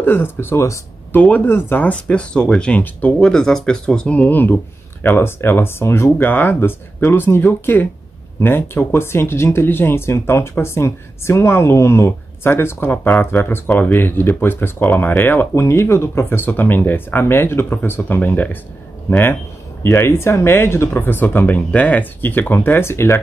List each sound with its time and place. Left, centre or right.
0.0 s speech: left
1.1 s speech: centre